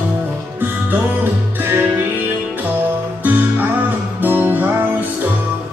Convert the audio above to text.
Don't tear me apart. I know how it starts.